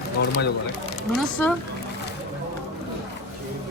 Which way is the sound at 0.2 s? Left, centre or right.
Left.